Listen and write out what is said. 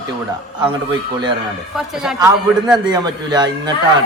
വിടാ, അങ്ങോട്ട് പോയിക്കോളി ഇറങ്ങാണ്ട്. പക്ഷെ അവിടുന്ന് എന്ത് ചെയ്യാൻ പറ്റൂല, ഇങ്ങോട്ടാ.